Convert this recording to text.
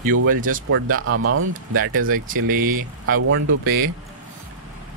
You will just put the amount that is actually I want to pay.